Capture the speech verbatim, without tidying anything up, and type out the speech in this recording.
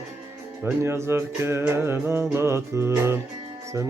Ben yazarken ağladım. Sen.